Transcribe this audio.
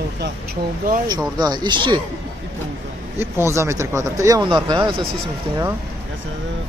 14. Иш чи? И 15 метр квадрат. И он нарха 130 сум гуфтем, я?